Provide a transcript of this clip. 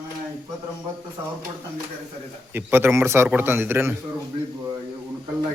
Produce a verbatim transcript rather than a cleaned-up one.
ಇಪ್ಪತ್ತೊಂಬತ್ತು ಸಾವಿರ ಕೊಟ್ಟು ತಂದಿದ್ದಾರೆ ಸರ್ ಇದು. ಇಪ್ಪತ್ತೊಂಬತ್ತು ಸಾವಿರ ಕೊಟ್ಟು ತಂದಿದ್ರೇನು? ಸರ್, ಹುಬ್ಳಿ ಉಣಕಲ್ದಾಗ.